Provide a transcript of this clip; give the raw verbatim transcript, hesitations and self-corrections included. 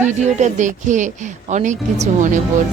ভিডিওটা দেখে অনেক কিছু মনে পড়ছে।